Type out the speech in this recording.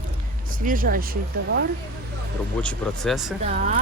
Свіжайший товар. Робочі процеси. Да.